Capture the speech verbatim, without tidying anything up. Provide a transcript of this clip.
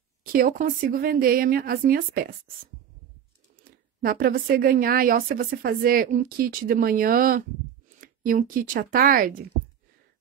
Que eu consigo vender a minha, as minhas peças. Dá pra você ganhar, e ó, se você fazer um kit de manhã e um kit à tarde,